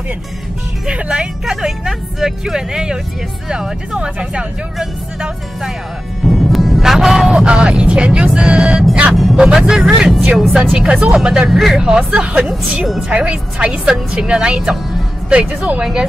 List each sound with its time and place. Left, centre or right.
0.8 s speech: right
1.4 s speech: centre
6.2 s a sound: centre
7.3 s speech: right
9.1 s music: centre
9.4 s speech: centre
10.3 s speech: centre
10.7 s speech: right
11.1 s speech: centre
11.8 s speech: centre
12.4 s speech: centre
15.8 s speech: centre